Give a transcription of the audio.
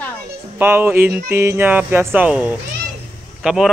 Pau intinya piasau. Kamu orang.